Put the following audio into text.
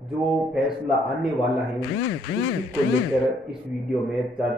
जो फैसला आने वाला है उसी को लेकर इस वीडियो में चर्चा।